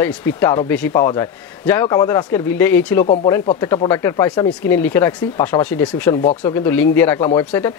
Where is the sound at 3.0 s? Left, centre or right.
Left.